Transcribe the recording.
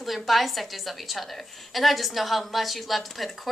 Bisectors of each other, and I just know how much you'd love to play the